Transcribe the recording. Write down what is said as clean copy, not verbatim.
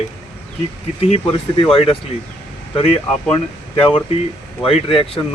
की कितीही परिस्थिती वाईट असली तरी आपण त्यावरती वाईट रिॲक्शन.